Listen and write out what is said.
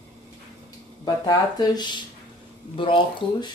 Batatas, brócolis.